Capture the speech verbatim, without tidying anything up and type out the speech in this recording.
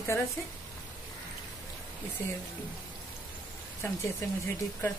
तरह से इसे चमचे से मुझे डिप कर।